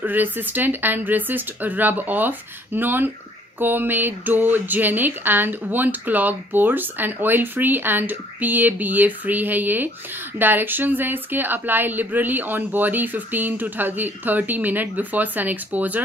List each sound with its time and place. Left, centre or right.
0.0 s speech: right